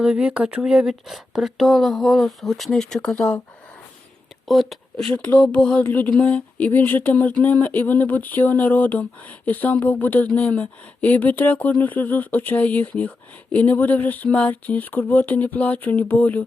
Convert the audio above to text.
Чоловіка, чув я від престола голос гучний, що казав: От житло Бога з людьми, і Він житиме з ними, і вони будуть його народом, і сам Бог буде з ними, і обітре кожну сльозу з очей їхніх, і не буде вже смерті, ні скорботи, ні плачу, ні болю.